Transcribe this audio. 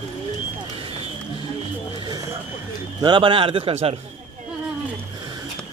No la van a dejar descansar.